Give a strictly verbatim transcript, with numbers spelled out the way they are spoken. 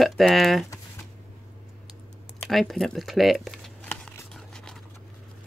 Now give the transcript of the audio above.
Cut there, open up the clip.